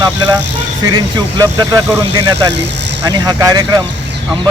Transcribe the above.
आपल्याला सिरिंजची उपलब्धता करून देण्यात आली आणि हा कार्यक्रम.